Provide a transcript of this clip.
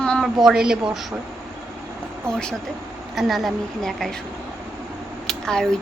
আমার বর এলে বর শোয় ওর সাথে, আর নাহলে আমি এখানে একাই শুই। আর ওই।